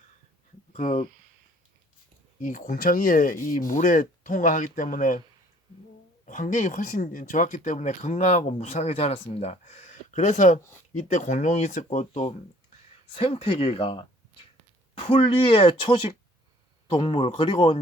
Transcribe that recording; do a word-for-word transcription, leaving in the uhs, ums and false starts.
그 이 궁창 위에 이 물에 통과하기 때문에 환경이 훨씬 좋았기 때문에 건강하고 무성하게 자랐습니다. 그래서 이때 공룡이 있었고 또 생태계가 풀 위에 초식 동물 그리고.